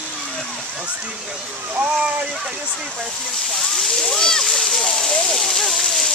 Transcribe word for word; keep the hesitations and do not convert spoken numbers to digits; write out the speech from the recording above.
Oh, Steve. Oh, you got your Steve by.